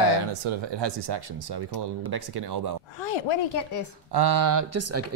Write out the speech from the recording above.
And it sort of, it has this action, so we call it a Mexican elbow. Right, where do you get this? Just